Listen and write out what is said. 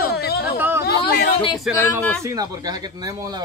Yo quisiera una bocina porque es que tenemos la